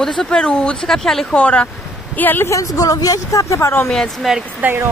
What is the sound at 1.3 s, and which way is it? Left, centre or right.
Speech, left.